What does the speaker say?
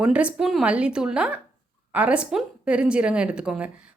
1.5 spoon மல்லித்தூள்னா 1/2 spoon பெருஞ்சீரகம் எடுத்துக்கோங்க.